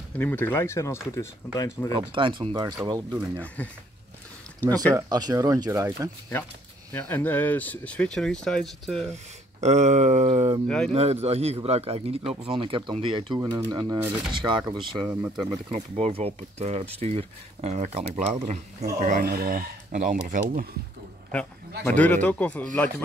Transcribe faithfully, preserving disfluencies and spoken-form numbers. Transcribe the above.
En die moeten gelijk zijn als het goed is, aan het eind van de rit. Op het eind van de dag is dat wel de bedoeling, ja. Tenminste, okay. Als je een rondje rijdt, hè. Ja, ja. En uh, switch je nog iets tijdens het uh, Uh, nee, hier gebruik ik eigenlijk niet de knoppen van. Ik heb dan D A twee en een, en uh, dit schakel, dus uh, met, met de knoppen bovenop het, uh, het stuur uh, kan ik bladeren. Dan ga je naar de, naar de andere velden. Ja. Maar doe je dat ook of laat je hem